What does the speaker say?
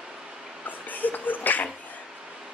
Cứ đi cứ khăn.